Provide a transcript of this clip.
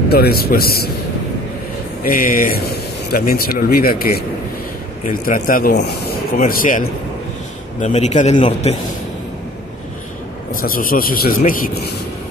Pues también se le olvida que el tratado comercial de América del Norte, o sea, sus socios es México.